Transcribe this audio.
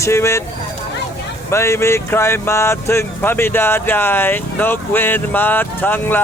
ชีวิต ไม่มีใครมาถึงพระบิดาได้นกเว้นมาทาง